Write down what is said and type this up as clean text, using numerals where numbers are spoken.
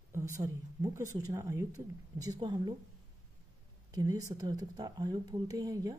Sorry मुख्य सूचना आयुक्त, जिसको हम लोग केंद्रीय सतर्कता आयोग बोलते हैं या।